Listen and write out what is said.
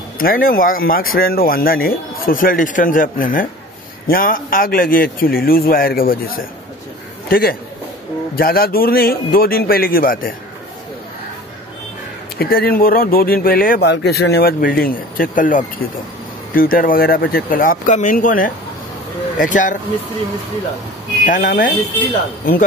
नहीं, मास्क रहने दो, वांदा नहीं, सोशल डिस्टेंस है अपने में। यहाँ आग लगी actually loose wire की वजह से, ठीक है, ज़्यादा दूर नहीं, 2 दिन पहले की बात है। कितने दिन बोल रहा हूँ, 2 दिन पहले बालकृष्ण निवास बिल्डिंग है, चेक कर लो आप चाहिए तो, ट्विटर वगैरह पे चेक कर लो। आपका मेन कौन है? HR मिस्त्री लाल। क्या नाम है मिस्त्री लाल। उनका?